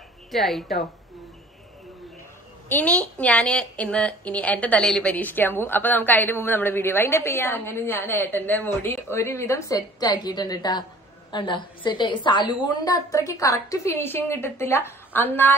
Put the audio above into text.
ആയിട്ടോ. ഇനി ഞാൻ ഇന്ന് ഇനി എന്റെ തലയിൽ പരീക്ഷിക്കാൻ പോകും. അപ്പൊ നമുക്ക് അതിന് മുമ്പ് നമ്മുടെ video wind up ചെയ്യാം. അങ്ങനെ ഞാൻ ഏട്ടന്റെ മുടി ഒരുവിധം സെറ്റ് ആക്കിയിട്ടുണ്ട് കേട്ടാ. കണ്ടോ, സെറ്റ്. സലൂണിന്റെ അത്രയ്ക്ക് കറക്റ്റ് ഫിനിഷിങ് കിട്ടത്തില്ല, എന്നാൽ.